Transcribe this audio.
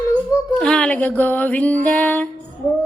అలాగే గోవింద.